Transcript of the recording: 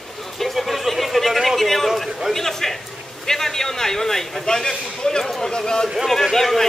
Brzo, brzo, brzo da ne ode odavde. Miloše, gde vam je onaj? Daj neku doljaku pa da radi. Evo ga, daj ga.